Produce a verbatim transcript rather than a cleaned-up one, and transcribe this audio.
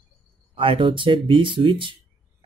আর এটা হচ্ছে B switch.